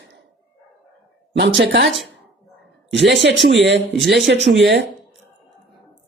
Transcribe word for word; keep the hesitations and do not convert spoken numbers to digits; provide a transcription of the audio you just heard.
Mam czekać? Źle się czuję, źle się czuję.